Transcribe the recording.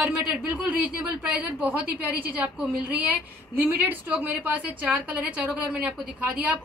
पर मीटर, बिल्कुल reasonable price और बहुत ही प्यारी चीज आपको मिल रही है। लिमिटेड स्टॉक मेरे पास है, 4 कलर है, चारों कलर मैंने आपको दिखा दिया। आप